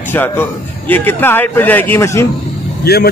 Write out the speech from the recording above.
अच्छा, तो ये कितना हाइट पे जाएगी मशीन? ये।